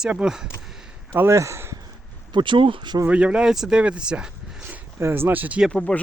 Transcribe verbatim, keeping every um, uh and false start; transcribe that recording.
Бо- Але почув, що, виявляється, дивитеся. Е, Значить, є побажання.